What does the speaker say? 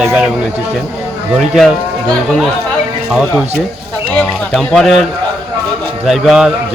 Driver এবং assistant লরিটা দুজন আহত হয়েছে। ডাম্পারের ড্রাইভার।